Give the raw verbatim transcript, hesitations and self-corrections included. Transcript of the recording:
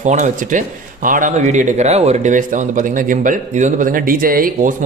ஃபோனை வச்சுட்டு ஆடாமல் வீடியோ எடுக்கிற ஒரு டிவைஸ் தான் வந்து பார்த்தீங்கன்னா கிம்பல். இது வந்து பார்த்தீங்கன்னா D J I Osmo.